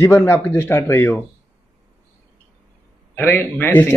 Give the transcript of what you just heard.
जीवन में आपकी जो स्टार्ट रही हो। अरे मैं।